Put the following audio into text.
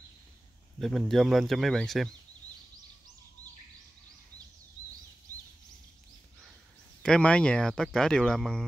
Để mình zoom lên cho mấy bạn xem. Cái mái nhà tất cả đều làm bằng.